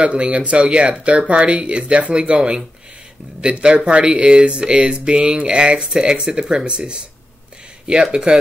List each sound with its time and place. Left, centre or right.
0.0 s speech: right